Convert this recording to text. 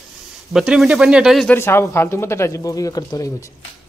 32 minute पन्नी हटा जी, तेरी साहब फालतू मत हटा जी, वो भी करतो रही बच्चे।